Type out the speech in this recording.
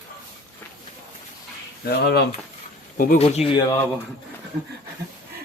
แล้วครับผมเป็นคนขี้เกียจครับผม